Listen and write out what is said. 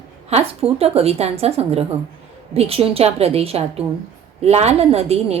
हा स्फुट कवितांचा संग्रह. भिक्षूंच्या प्रदेशातून, लाल नदी.